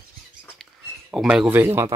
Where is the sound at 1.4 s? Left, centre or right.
Right.